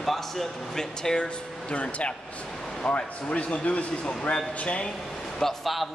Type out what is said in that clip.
Bicep to prevent tears during tackles. All right, so what he's gonna do is he's gonna grab the chain about 5